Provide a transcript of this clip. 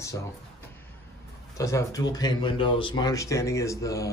So it does have dual pane windows. My understanding is the